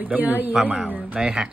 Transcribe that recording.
Giống như pha màu. Đây hạt.